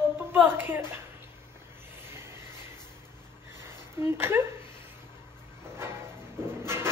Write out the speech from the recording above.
Up a bucket. Okay.